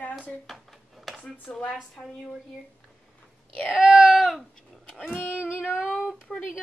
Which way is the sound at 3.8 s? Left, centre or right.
Centre.